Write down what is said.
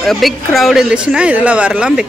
Big crowd இருந்துச்சுன்னா இதில் வரலாம்.